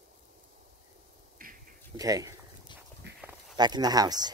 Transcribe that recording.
Okay, back in the house.